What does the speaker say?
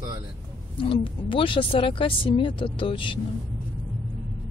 Ну, больше 47 это точно.